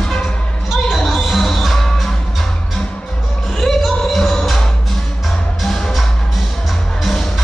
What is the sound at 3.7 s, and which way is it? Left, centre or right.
Music, centre.